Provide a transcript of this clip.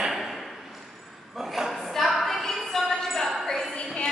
Stop thinking so much about crazy.